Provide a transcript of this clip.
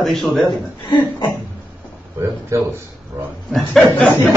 Be so definite? Well, tell us, Ron.